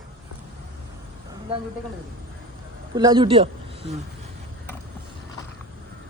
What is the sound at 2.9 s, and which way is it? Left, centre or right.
Speech, centre.